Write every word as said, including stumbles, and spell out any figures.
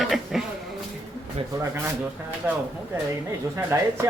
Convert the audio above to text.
ભાઈ, થોડા ઘણા જોશના હતા, શું કે નહીં, જોશના ડાય જ છે.